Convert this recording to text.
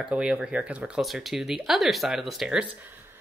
Away over here because we're closer to the other side of the stairs.